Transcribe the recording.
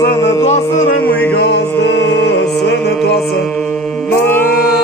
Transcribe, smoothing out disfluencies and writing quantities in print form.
Sănătoasă rămâi gazdă, sănătoasă.